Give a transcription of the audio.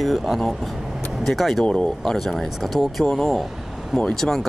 いうでかい道路あるじゃないですか。東京のもう一番。